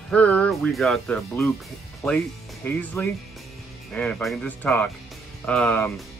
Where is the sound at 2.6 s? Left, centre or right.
Centre.